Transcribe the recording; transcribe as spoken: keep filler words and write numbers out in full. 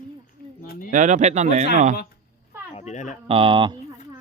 นอนนี้ เดี๋ยวน้องเพชรนอนไหนเนาะ อ๋อติดได้แล้ว อ๋อ ค่ะ